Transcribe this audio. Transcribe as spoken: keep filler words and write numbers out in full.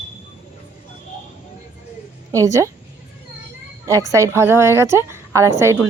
এই যে এক সাইড ভাজা হয়ে গেছে, আর এক সাইড।